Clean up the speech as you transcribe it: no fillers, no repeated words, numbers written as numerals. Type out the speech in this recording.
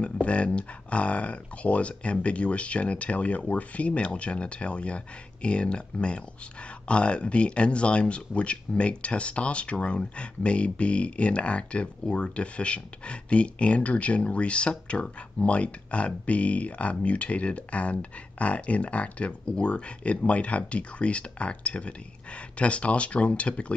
Then cause ambiguous genitalia or female genitalia in males. The enzymes which make testosterone may be inactive or deficient. The androgen receptor might be mutated and inactive, or it might have decreased activity. Testosterone typically